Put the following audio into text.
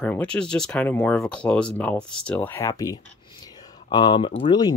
Print, which is just kind of more of a closed mouth, still happy. Really